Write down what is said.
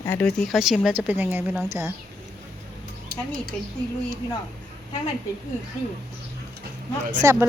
อ่ะดูที่เขาชิมแล้วจะเป็นยังไงพี่น้องจ๋า ทั้งนี้เป็นปุยลุยพี่น้องทั้งนั้นเป็นอือคือ แซ่บบ่?